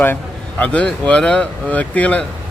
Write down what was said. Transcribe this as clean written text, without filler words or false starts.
അത് ഓരോ വ്യക്തികളെ.